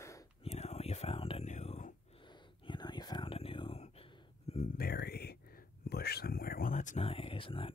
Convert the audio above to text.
You know, you found a new berry bush somewhere. Well, that's nice, and that